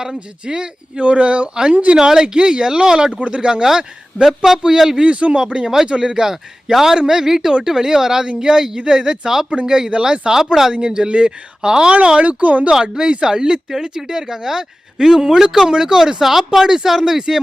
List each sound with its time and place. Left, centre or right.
0.4 s speech: right
1.0 s speech: right
2.0 s speech: centre
4.7 s speech: centre
5.0 s speech: right
5.4 s speech: right
10.8 s speech: right
12.2 s speech: right
12.9 s speech: right